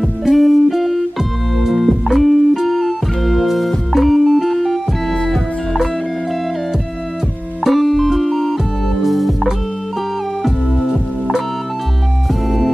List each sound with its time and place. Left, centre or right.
0.3 s music: centre
7.6 s music: centre
12.4 s music: centre